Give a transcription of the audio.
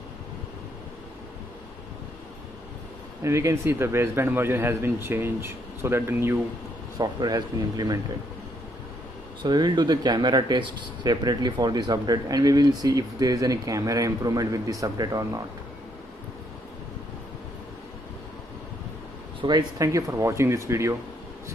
And we can see the baseband version has been changed so that the new software has been implemented. So we will do the camera test separately for this update, and we will see if there is any camera improvement with this update or not. So guys, thank you for watching this video.